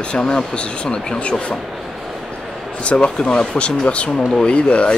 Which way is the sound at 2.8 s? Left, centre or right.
Left.